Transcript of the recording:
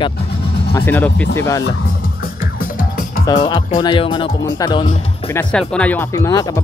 Ang Sinulog Festival. So ako na yung pumunta doon. Pinasyal ko na yung aking mga kababayan.